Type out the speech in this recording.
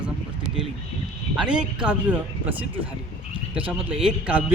महाराजांवरती केली. अनेक काव्य प्रसिद्ध झाली. त्याच्यामधलं एक काव्य.